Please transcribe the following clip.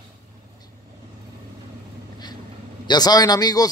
Ya saben, amigos,